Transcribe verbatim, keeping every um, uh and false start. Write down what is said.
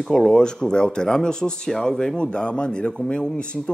Psicológico, vai alterar meu social e vai mudar a maneira como eu me sinto.